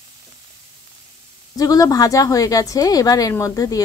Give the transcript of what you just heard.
সবজিগুলো ভাজা হয়ে গেছে, এবার এর মধ্যে দিয়ে